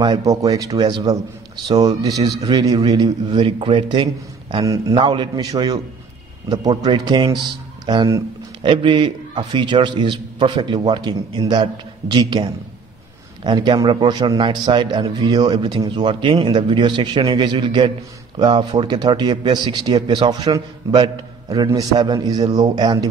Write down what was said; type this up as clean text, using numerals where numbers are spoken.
My Poco X2 as well. So this is really really very great thing. And now let me show you the portrait things, and every features is perfectly working in that Gcam. And camera portion, night sight and video, everything is working. In the video section you guys will get 4K 30 FPS, 60 FPS option, but Redmi 7 is a low end.